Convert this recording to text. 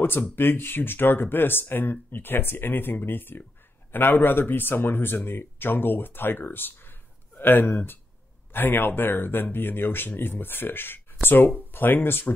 It's a big, huge, dark abyss and you can't see anything beneath you. And I would rather be someone who's in the jungle with tigers and hang out there than be in the ocean, even with fish. So playing this